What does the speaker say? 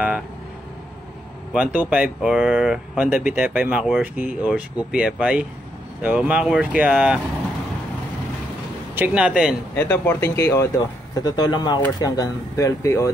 125 or Honda Beat FI mga kaworski or Scoopy FI. So mga kaworski, check natin. Ito 14K odo. Sa totoo lang mga kaworski, hanggang 12K odo.